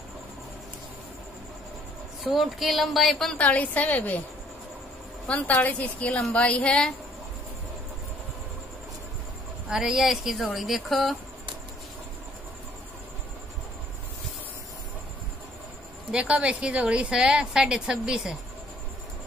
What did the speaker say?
Suit की लंबाई 45 है बेबे, 45 इसकी लंबाई है। अरे यह इसकी झोली देखो, देखो बे इसकी झोली से 26.5 है।